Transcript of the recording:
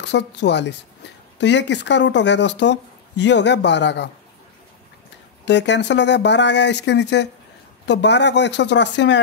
144। तो ये किसका रूट हो गया दोस्तों, ये हो गया 12 का। तो ये कैंसिल हो गया, 12 आ गया इसके नीचे। तो 12 को 184 में।